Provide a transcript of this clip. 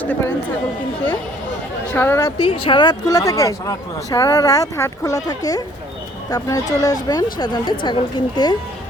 আসতে পারেন ছাগল কিনতে। সারা রাত খোলা থাকে, সারা রাত হাট খোলা থাকে। তো আপনারা চলে আসবেন শাহজাহান ছাগল কিনতে।